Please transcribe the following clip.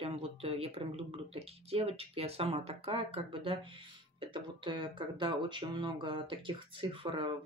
Я прям люблю таких девочек. Я сама такая, как бы, да. Это вот когда очень много таких цифр.